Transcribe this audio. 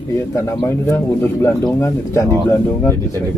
Iya, tanaman udah Wundur Blandongan, itu Candi Blandongan. Jadi Candi.